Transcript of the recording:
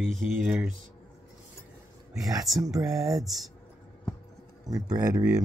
Heaters. We got some breads. Bread.